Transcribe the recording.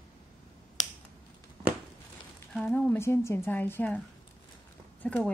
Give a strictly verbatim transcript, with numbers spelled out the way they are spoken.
好，那我们先检查一下这个尾。